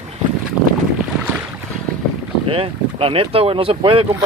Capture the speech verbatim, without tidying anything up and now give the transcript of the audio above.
Eh, la neta, güey, no se puede, compa.